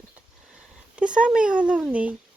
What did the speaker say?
Ти самий головний.